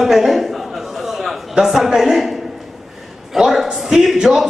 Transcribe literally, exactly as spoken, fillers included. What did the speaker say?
पहले? दस साल पहले। और स्टीव जॉब्स।